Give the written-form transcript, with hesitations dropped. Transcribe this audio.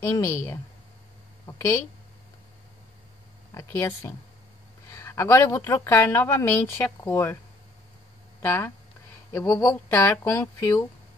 em meia, ok? Aqui assim. Agora eu vou trocar novamente a cor, tá? Eu vou voltar com o fio.